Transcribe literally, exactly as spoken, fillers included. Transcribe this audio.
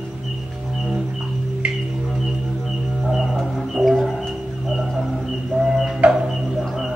Alhamdulillah, alhamdulillah.